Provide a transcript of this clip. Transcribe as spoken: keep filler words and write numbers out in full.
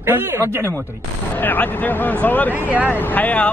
رجعني موتري. عادي تقدر نصورك؟ حيا.